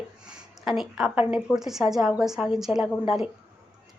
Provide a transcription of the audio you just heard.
అని ఆ పనిని పూర్తి సజావుగా సాగించేలాగా ఉండాలి.